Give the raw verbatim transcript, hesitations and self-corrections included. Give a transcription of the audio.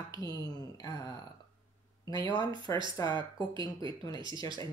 Aking uh, ngayon, first uh, cooking ko ito na isi-share sa inyo.